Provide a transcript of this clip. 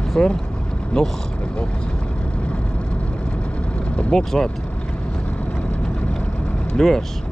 Vir nog 'n boks. 'n Boks wat? Lures.